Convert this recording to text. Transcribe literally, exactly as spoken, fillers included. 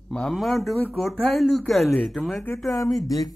মাম্মা, তুমি কোথায় লুকালে? তোমাকে তো আমি।